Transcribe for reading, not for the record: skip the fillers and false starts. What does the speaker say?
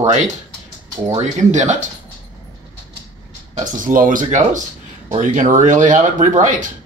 Bright, or you can dim it. That's as low as it goes. Or you can really have it be bright.